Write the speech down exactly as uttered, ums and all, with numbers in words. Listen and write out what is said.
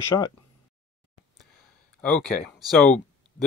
Shot. Okay, so